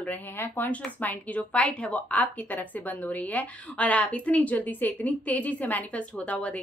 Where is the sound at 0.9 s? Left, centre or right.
Left.